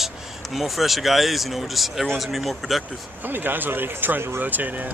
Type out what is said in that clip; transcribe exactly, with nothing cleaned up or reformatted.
The more fresh a guy is, you know, we're just everyone's gonna be more productive. How many guys are they trying to rotate in?